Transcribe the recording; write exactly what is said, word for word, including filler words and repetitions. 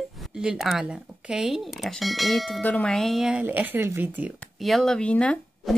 للأعلى، okay؟ عشان إيه تفضلوا معايا لآخر الفيديو. يلا بينا.